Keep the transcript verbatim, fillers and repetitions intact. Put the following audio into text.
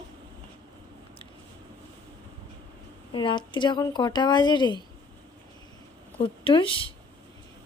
রাত্রির এখন কটা বাজে রে কুট্টুস?